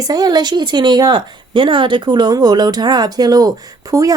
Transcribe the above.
ဆန်းရဲ့လက်ရှိအခြေအနေကမျက်နှာတစ်ခုလုံးကိုလှုပ်ထားတာဖြစ်လို့ဖူးရ